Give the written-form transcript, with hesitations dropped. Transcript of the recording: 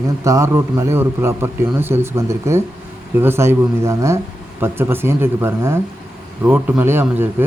தார் ரோட்டு மேலே ஒரு ப்ராப்பர்ட்டி ஒன்று சேல்ஸுக்கு வந்திருக்கு. விவசாய பூமி தாங்க. பச்சை பசேன்னு இருக்குது பாருங்கள். ரோட்டு மேலேயே அமைஞ்சிருக்கு.